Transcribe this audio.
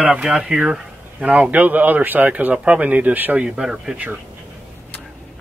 I've got here, and I'll go the other side because I probably need to show you a better picture.